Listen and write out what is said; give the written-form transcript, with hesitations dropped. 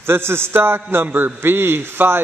This is stock number B5.